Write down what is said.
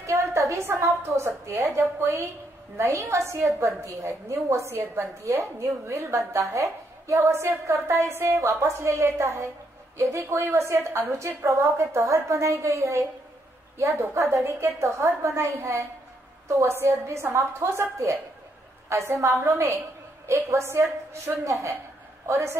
केवल तभी समाप्त हो सकती है जब कोई नई वसीयत बनती है, न्यू वसीयत बनती है, न्यू will बनता है, या वसीयतकर्ता इसे वापस ले लेता है। यदि कोई वसीयत अनुचित प्रभाव के तहत बनाई गई है या धोखाधड़ी के तहत बनाई है तो वसीयत भी समाप्त हो सकती है। ऐसे मामलों में एक वसीयत शून्य है और इसे